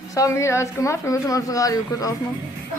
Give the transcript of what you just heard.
Was haben wir hier alles gemacht? Wir müssen mal das Radio kurz ausmachen.